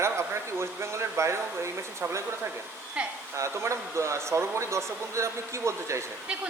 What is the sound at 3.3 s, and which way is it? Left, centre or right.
Speech, right.